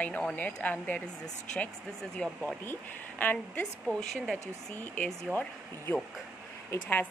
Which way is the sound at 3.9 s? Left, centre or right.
Centre.